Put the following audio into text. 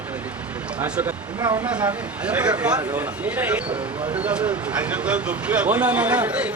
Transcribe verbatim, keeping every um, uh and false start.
Ashoka.